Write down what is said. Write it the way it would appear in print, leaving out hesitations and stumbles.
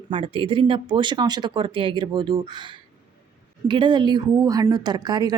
ಮಾಡುತ್ತೆ. ಇದರಿಂದ ಪೋಷಕಾಂಶದ ಕೊರತೆಯಾಗಿರ್ಬೋದು, ಗಿಡದಲ್ಲಿ ಹೂವು, ಹಣ್ಣು, ತರಕಾರಿಗಳ.